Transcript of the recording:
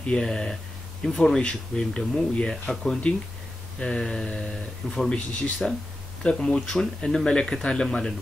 የ information ወይም ደግሞ የ accounting information system ጥቅሞቹን እንመለከታለን ማለት ነው።